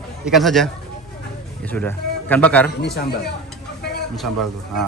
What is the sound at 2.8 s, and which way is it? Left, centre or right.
Speech, left.